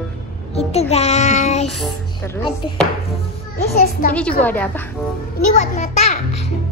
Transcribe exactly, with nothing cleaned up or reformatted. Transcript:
Itu guys. Terus? Aduh. Ini, ini juga ada apa? Ini buat mata.